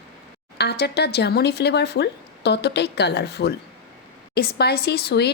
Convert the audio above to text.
আচারটা যেমনই ফ্লেভারফুল ততটাই colourful, spicy, sweet.